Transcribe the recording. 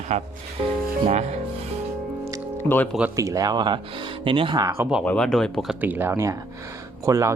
ครับ นะ โดยปกติแล้วอะฮะในเนื้อหาเขาบอกไว้ว่าโดยปกติแล้วเนี่ย คนเรา